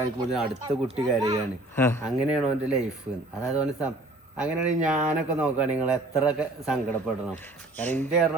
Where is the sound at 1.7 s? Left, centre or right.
Centre.